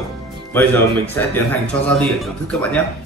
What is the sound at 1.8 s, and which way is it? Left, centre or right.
Speech, centre.